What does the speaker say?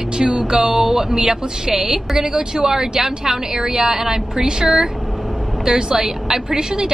To go meet up with Shay. We're gonna go to our downtown area, and I'm pretty sure they